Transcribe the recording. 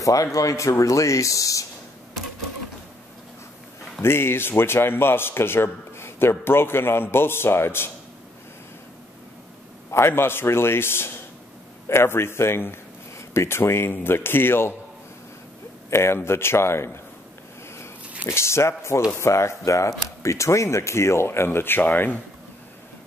If I'm going to release these, which I must because they're broken on both sides, I must release everything between the keel and the chine, except for the fact that between the keel and the chine,